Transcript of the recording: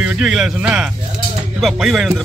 வெட்டி வைக்கலாம்னு சொன்னா இப்போ பை வாங்கி.